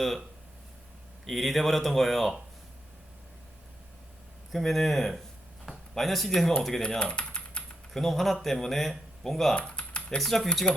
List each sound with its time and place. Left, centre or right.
1.3 s speech: centre
4.5 s speech: centre
7.0 s typing: left
7.9 s speech: centre
9.6 s typing: left
10.2 s speech: centre